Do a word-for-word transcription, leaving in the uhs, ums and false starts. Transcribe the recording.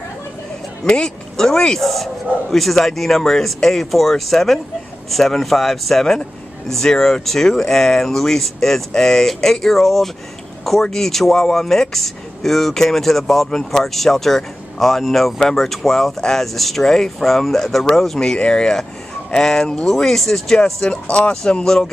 Meet Luis. Luis's I D number is A four seven seven five seven zero two, and Luis is a eight-year-old Corgi Chihuahua mix who came into the Baldwin Park shelter on November twelfth as a stray from the Rosemead area. And Luis is just an awesome little guy.